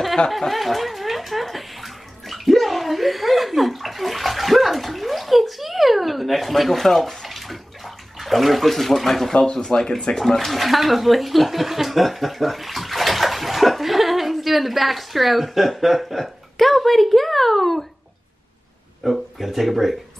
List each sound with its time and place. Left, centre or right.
0.4 s bathtub: centre
9.5 s speech: left
10.1 s speech: centre
19.0 s speech: centre